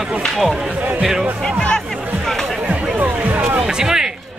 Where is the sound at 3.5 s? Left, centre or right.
Centre.